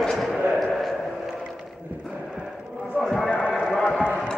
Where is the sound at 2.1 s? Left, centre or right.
Centre.